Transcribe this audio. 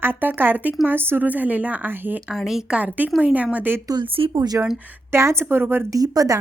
आता कार्तिक मास सुरू झालेला आहे आणि कार्तिक महिन्यामध्ये तुलसी पूजन, त्याचबरोबर दीपदान.